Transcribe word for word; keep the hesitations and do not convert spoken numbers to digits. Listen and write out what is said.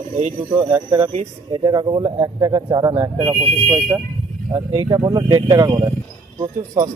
এই দুটো এক টাকা পিস। এটা কাকু বললো এক টাকা চার আনা, এক টাকা পঁচিশ পয়সা। আর এইটা বললো দেড় টাকা করে। প্রচুর সস্তা।